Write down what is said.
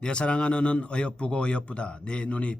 내 사랑아, 너는 어여쁘고 어여쁘다. 내 눈이.